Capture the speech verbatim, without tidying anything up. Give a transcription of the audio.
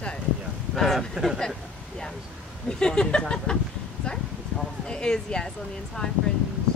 Yeah. Um, yeah. It's on the entire fringe? Sorry? It's on the It is, yeah, it's on the entire fringe.